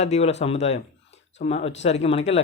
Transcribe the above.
దీవుల సముదాయం. సో వచ్చేసరికి మనకి.